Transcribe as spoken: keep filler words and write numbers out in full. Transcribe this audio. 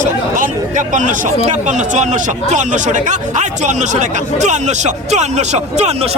তেপ্পান্নশো, তেপ্পান্ন, চুয়ান্নশো, চুয়ান্নশো টাকা, আয় চুয়ান্নশো টাকা, চুয়ান্নশো, চুয়ান্নশো, চুয়ান্নশো।